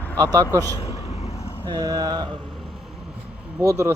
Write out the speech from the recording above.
А також бодро.